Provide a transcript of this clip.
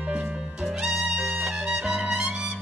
(no speech)